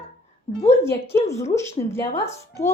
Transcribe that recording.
Будь-яким зручним для вас способом.